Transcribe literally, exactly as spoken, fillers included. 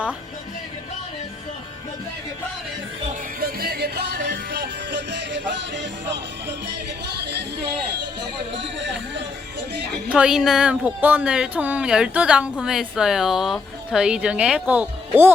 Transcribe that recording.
저희는 복권을 총 열두 장 구매했어요. 저희 중에 꼭 오!